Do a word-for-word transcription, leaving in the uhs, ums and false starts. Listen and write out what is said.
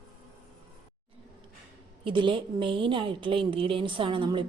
ഇതിലെ മെയിൻ ആയിട്ടുള്ള ഇൻഗ്രീഡിയൻസ് ആണ് നമ്മൾ.